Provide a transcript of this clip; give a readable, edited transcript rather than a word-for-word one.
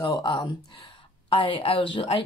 So I